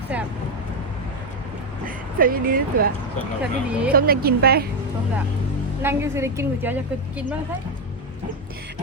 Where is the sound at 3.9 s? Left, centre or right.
Right.